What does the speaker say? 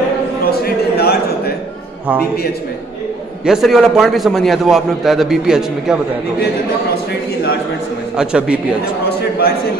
Prostate enlarge होता है। हाँ। बीपीएच में। यस सर, ये वाला पॉइंट भी समझ नहीं आया था, वो आपने बताया था बीपीएच में क्या बताया था? बीपीएच होता है प्रोस्टेट की इनलार्जमेंट समझ। अच्छा, बीपीएच। प्रोस्टेट बाहर से।